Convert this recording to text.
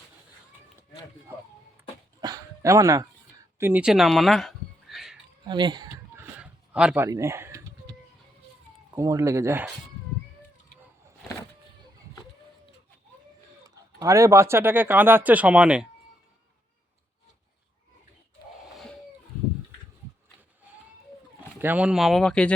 এমন না, তুই নিচে নামা না, আমি আর পারি না, কোমর লেগে যায়। আরে বাচ্চাটাকে কাঁদাচ্ছে সমানে। কেমন মা বাবা কে।